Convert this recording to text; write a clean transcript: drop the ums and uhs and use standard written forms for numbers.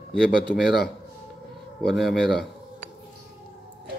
Dia batu merah, warna merah.